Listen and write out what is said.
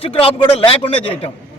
Crop కూడా లేకుండా చేయటం.